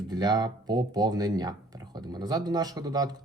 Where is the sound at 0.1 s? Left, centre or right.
Centre.